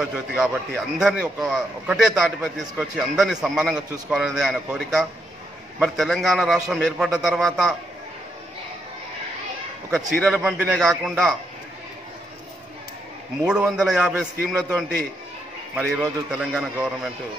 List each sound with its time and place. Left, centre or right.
0.0 s a man's voice: centre
9.8 s a man's voice: centre
13.5 s a man's voice: centre
15.7 s a man's voice: centre